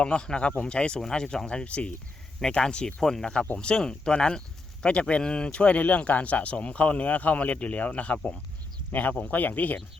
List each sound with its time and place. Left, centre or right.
0.0 s speech: centre